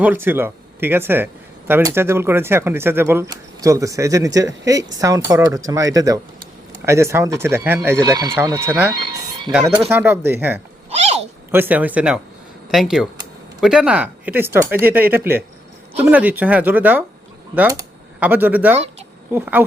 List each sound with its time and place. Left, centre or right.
0.0 s speech: centre
10.8 s a sound: right
11.5 s speech: centre